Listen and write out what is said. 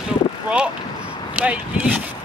Rock, fakie.